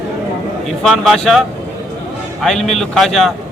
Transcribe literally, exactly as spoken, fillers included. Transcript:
Irfan Basha, oil mill Khaja.